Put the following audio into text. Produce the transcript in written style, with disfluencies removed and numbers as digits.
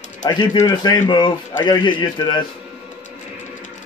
I keep doing the same move. I gotta get used to this.